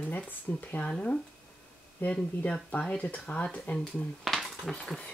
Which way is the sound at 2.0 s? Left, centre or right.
Left.